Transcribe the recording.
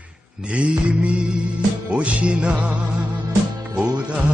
님이 오시나 보다.